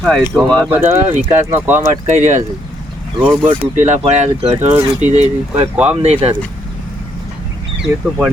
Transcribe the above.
હા, એ તો વાત બધા વિકાસનો કોમ અટકાઈ રહ્યા છે. રોડ બોડ તૂટેલા પડ્યા છે, ગટરો તૂટી જાય છે, કોઈ કોમ નહીં થતું. એ તો.